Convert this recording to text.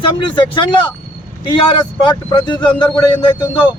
Assembly సెక్షన్లో TRS party ప్రతినిధులందరూ కూడా ఏందైతుందో.